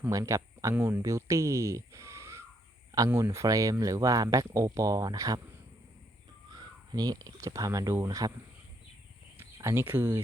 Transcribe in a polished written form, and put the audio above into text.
เหมือนกับองุ่นบิวตี้ องุ่นเฟรมหรือว่าแบ็กโอปอนะครับ อันนี้จะพามาดูนะครับ อันนี้คือ